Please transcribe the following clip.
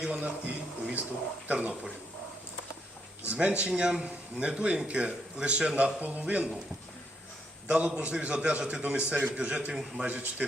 Районах і у місту Тернополі. Зменшення недоїмки лише на половину дало можливість одержати до місцевих бюджетів майже 4